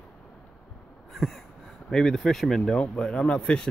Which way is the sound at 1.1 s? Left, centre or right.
Centre.